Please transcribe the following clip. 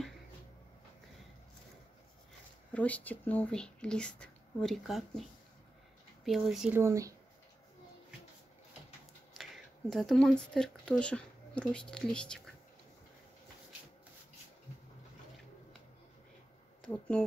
Ростит новый лист варигатный, бело-зеленый. Вот эта монстерка тоже ростит листик. Это вот новый.